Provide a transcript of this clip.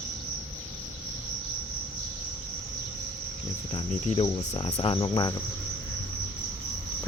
เป็นสถานีที่ดูสะอาดสะอ้านมากๆครับ